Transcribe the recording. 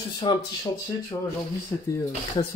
Je suis sur un petit chantier, tu vois, aujourd'hui c'était création.